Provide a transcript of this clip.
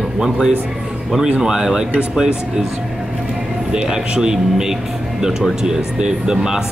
One reason why I like this place is they actually make the tortillas. The masa.